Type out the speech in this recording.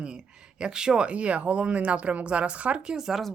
Якщо є головний напрямок зараз Харків, зараз.